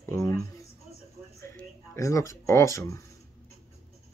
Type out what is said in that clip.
Boom. It looks awesome.